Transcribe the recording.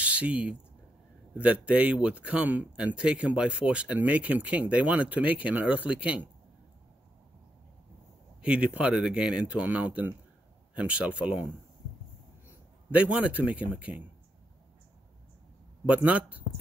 Perceived that they would come and take him by force and make him king. They wanted to make him an earthly king. He departed again into a mountain himself alone. They wanted to make him a king, but not.